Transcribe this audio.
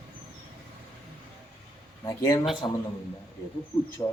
నాకేమన్నా సంబంధం ఉందా? ఏదో కూర్చోవాలి.